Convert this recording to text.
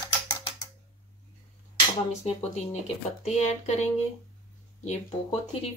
अब हम इसमें पुदीने के पत्ते ऐड करेंगे। ये बहुत ही।